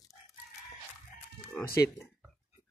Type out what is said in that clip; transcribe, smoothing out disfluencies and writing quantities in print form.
Oh, sit.